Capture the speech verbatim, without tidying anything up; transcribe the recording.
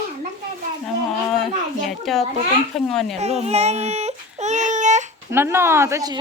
Nó nhà cho tôi cũng phân ngồi nhà luôn mà nó nó tới chỉ.